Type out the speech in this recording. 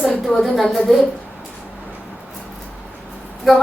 செலுத்துவது நல்லது.